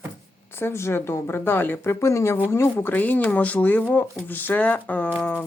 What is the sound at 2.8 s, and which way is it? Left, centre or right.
Speech, left.